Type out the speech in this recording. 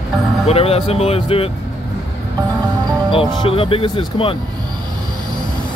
Whatever that symbol is, do it. Oh shit, look how big this is. Come on.